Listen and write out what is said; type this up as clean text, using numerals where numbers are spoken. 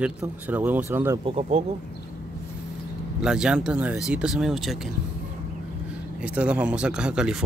¿Cierto? Se la voy mostrando de poco a poco. Las llantas nuevecitas, amigos, chequen. Esta es la famosa caja California.